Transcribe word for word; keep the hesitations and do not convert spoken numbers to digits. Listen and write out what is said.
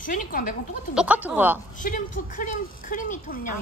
주연이 거랑 내 거랑 똑같은 거. 똑같은 거야. Shrimp cream creamy 톰얌.